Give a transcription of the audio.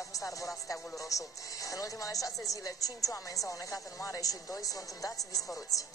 A fost arborat steagul roșu. În ultimele 6 zile, 5 oameni s-au înecat în mare și 2 sunt dați dispăruți.